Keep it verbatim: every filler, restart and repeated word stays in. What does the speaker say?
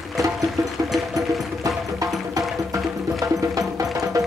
(no speech)